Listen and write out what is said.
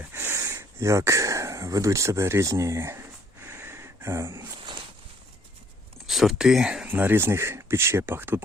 Як ведуть себе різні сорти на різних підщепах. Тут.